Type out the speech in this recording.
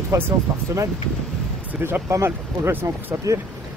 Trois séances par semaine, c'est déjà pas mal pour progresser en course à pied.